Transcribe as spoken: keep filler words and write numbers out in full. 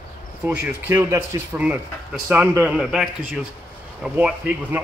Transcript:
Before she was killed. That's just from the, the sunburn in her back, because she was a white pig with not